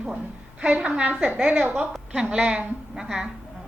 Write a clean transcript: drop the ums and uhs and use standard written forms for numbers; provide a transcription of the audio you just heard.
ผล ใครทำงานเสร็จได้เร็วก็แข็งแรงนะคะ